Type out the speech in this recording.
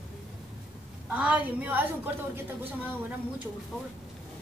Ay, Dios mío, haz un corte porque esta cosa me va a demorar mucho, por favor.